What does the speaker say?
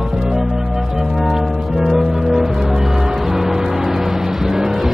(no speech)